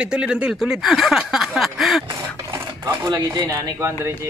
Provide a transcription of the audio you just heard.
Tulid ang til, tulid. Ako lagi Jay, nani ko Andre Jay.